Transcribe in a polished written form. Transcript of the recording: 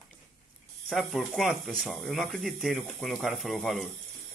Sabe por quanto, pessoal? Eu não acreditei quando o cara falou o valor.